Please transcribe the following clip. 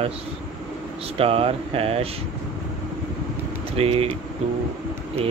*#32.